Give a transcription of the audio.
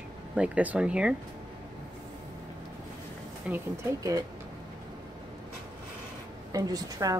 Like this one here. And you can take it and just travel.